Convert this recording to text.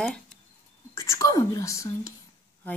Küçük ama biraz sanki.